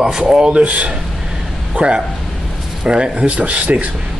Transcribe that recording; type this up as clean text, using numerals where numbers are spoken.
Off all this crap, right? This stuff stinks.